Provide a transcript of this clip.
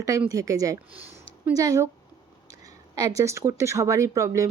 Time থেকে যায়। যাই হোক, অ্যাডজাস্ট করতে সবারই প্রবলেম।